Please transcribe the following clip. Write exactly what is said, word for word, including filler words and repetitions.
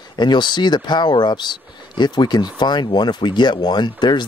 And you'll see the power-ups if we can find one, if we get one. There's